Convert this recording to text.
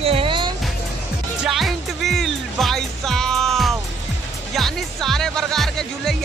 ये है giant wheel भाई साहब, यानी सारे प्रकार के झूले।